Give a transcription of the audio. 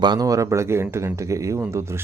ಭಾನುವಾರ ಬೆಳಗ್ಗೆ 8 ಗಂಟೆಗೆ ಈ ಒಂದು ದೃಶ್ಯ.